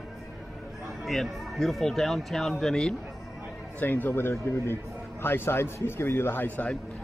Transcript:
In beautiful downtown Dunedin. Zane's over there giving me high sides. He's giving you the high side.